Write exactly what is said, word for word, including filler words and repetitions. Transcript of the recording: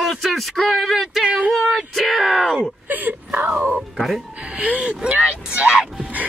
Subscribe if they want to! No. Got it? Not yet!